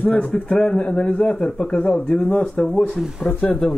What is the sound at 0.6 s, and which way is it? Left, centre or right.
A man's voice, left.